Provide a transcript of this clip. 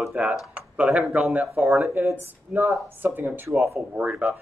That, but I haven't gone that far, and it's not something I'm too awful worried about.